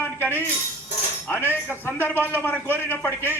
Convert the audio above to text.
అనేక సందర్భాల్లో మనం కోరినప్పటికీ.